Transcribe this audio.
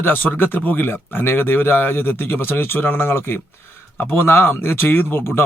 സ്വർഗത്തിൽ പോകില്ല. അനേക ദൈവരാജ്യത്തെത്തിക്കാൻ പ്രസംഗിച്ചവരാണ് ഞങ്ങളൊക്കെ. അപ്പോൾ നാം ഇത് ചെയ്തു.